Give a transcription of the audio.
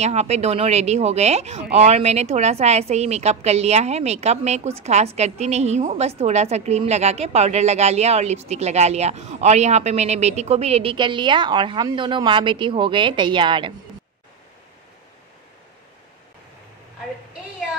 यहाँ पे दोनों रेडी हो गए और मैंने थोड़ा सा ऐसे ही मेकअप कर लिया है। मेकअप में कुछ खास करती नहीं हूँ, बस थोड़ा सा क्रीम लगा के पाउडर लगा लिया और लिपस्टिक लगा लिया। और यहाँ पे मैंने बेटी को भी रेडी कर लिया और हम दोनों माँ बेटी हो गए तैयार। আৰু এয়া।